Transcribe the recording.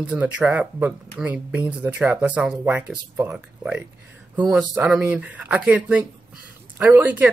In the Trap, but I mean, Beans in the Trap, that sounds whack as fuck. Like, who wants, I don't mean, I can't think, I really can't.